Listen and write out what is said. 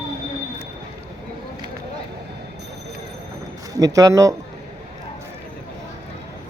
मित्रांनो.